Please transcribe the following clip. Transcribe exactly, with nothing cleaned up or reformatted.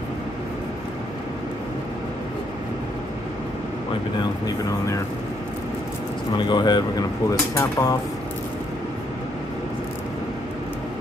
Wipe it down, leave it on there. So I'm gonna go ahead, we're gonna pull this cap off.